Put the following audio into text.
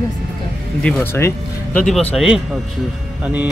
दिवस है, ल दिवस है। हजुर। अनि।